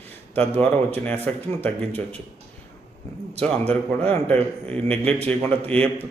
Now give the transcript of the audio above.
తద్వారా వచ్చిన ఎఫెక్ట్ను తగ్గించవచ్చు. సో అందరూ కూడా అంటే నెగ్లెక్ట్ చేయకుండా ఏ